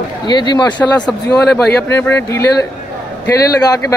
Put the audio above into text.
ये जी माशाल्लाह सब्जियों वाले भाई अपने अपने ठेले लगा के।